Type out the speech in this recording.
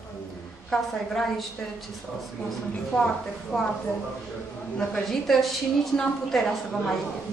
Casa Evraiște, ce să vă spun, sunt foarte, foarte năcăjită și nici n-am puterea să vă mai